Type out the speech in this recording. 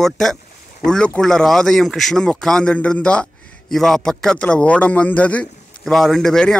ஓட்ட உள்ளுக்குள்ள ராதையும் கிருஷ்ணனும் உட்கார்ந்துட்டு இருந்தா. இவா பக்கத்துல ஓடம் வந்தது. இவா ரெண்டு பேரையும்.